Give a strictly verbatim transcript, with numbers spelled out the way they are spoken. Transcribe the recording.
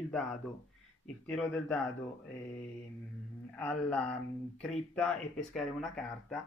Il dado, il tiro del dado ehm, alla mm, cripta e pescare una carta.